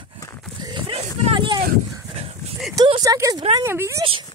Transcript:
Preč zbrane! Tu sú všaké zbrane, vidíš?